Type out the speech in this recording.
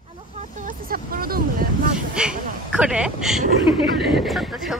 あのハートは札幌ドームのマークなのかな。これちょっとしょ。